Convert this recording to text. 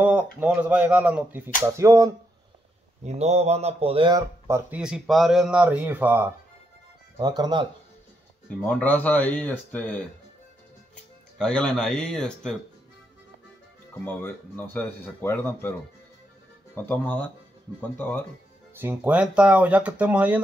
No les va a llegar la notificación y no van a poder participar en la rifa. ¿Verdad, carnal? Simón, raza, ahí, cáiganle ahí, como no sé si se acuerdan, pero ¿cuánto vamos a dar? 50 baros. 50, o ya que estemos ahí en